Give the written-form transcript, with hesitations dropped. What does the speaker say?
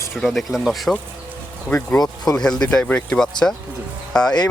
দেখলেন দর্শক, খুবই গ্রোথফুল হেলদি টাইপের একটি বাচ্চা। এই।